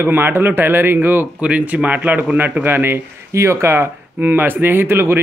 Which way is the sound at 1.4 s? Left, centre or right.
Centre.